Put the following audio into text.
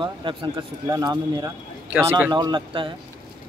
रविशंकर शुक्ला नाम है मेरा। थाना लाहौर लगता है।